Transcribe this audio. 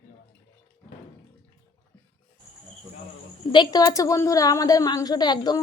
দেখতে পাচ্ছ বন্ধুরা, আমাদের মাংসটা একদম।